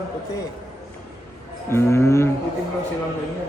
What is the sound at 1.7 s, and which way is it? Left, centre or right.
Speech, centre.